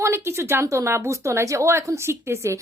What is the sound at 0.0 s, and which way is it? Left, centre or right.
A woman's voice, right.